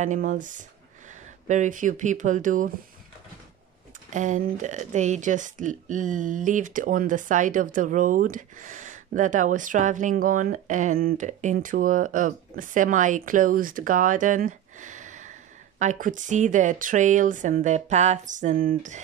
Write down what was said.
Animals, very few people do. And they just lived on the side of the road that I was traveling on and into a semi-closed garden. I could see their trails and their paths and